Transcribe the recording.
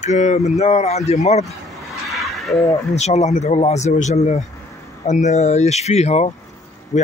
من نار عندي مرض. ان شاء الله ندعو الله عز وجل ان يشفيها.